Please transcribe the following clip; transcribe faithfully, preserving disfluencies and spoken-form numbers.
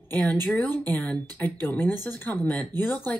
Andrew, and I don't mean this as a compliment, you look like